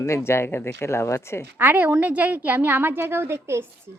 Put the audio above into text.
অন্যের জায়গা দেখে লাভ আছে? আরে অন্যের জায়গায় কি, আমি আমার জায়গাও দেখতে এসেছি।